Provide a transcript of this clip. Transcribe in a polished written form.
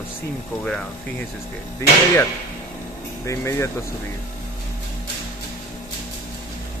5 grados, fíjense ustedes, de inmediato ha subido.